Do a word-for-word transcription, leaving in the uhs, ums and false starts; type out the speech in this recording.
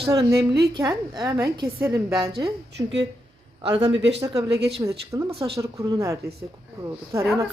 Saçları nemliyken hemen keselim bence. Çünkü aradan bir beş dakika bile geçmedi çıktığında ama saçları kurudu neredeyse. Kupkuru oldu. Tarayana.